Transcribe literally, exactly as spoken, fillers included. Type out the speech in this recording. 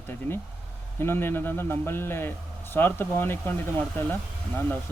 ಇದ್ದೀನಿ. ಇನ್ನೊಂದು ಏನದ ಅಂದ್ರೆ, ನಮ್ಮಲ್ಲೇ ಸ್ವಾರ್ಥ ಭಾವನೆ ಇಟ್ಕೊಂಡು ಇದು ಮಾಡ್ತಾಯಿಲ್ಲ. ನಾನು.